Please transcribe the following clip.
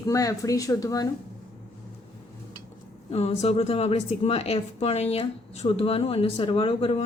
Sigma FD શોધવાનું. સૌપ્રથમ આપણે સિગ્મા એફ પણ અહીંયા શોધવાનું અને સરવાળો કરવાનો.